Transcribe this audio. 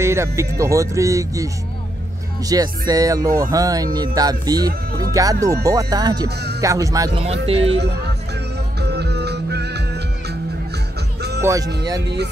Victor Rodrigues, Gessé, Lohane, Davi, obrigado, boa tarde. Carlos Magno Monteiro, Cosme e Alice.